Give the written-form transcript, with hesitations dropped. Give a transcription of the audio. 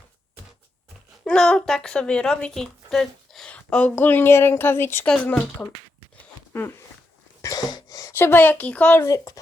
No, tak sobie robić i to jest ogólnie rękawiczka z mąką. Trzeba jakikolwiek.